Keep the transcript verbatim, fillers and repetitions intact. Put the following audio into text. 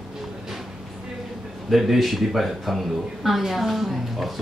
That day she did bite her tongue though. Ah, yeah. Oh, so.